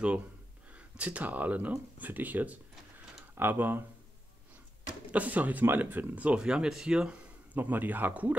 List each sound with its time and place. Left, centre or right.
0.7 s speech: centre
5.1 s speech: centre